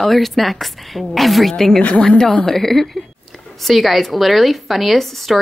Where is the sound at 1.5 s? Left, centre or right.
Centre.